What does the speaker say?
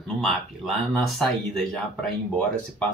No MAP, lá na saída já para ir embora, se passa.